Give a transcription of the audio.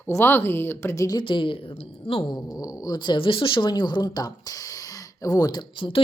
Уваги приділити, ну, це, висушуванню ґрунта. Вот.